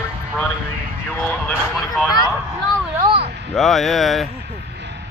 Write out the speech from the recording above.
Riding the Buell 1125R. Blow it up. Oh, yeah.